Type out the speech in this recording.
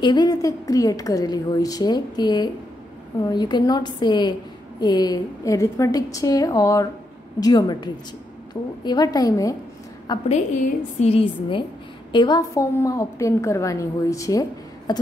એવી રીતે ક્રિએટ કરેલી હોય છે કે you can not સે એ એરિથમેટિક છે ઓર જીઓમેટ્રિક છે. તો એવા ટાઈમે આપણે એ સિરીઝને એવા ફોર્મમાં ઓબ્ટેન કરવાની હોય છે. અથવા.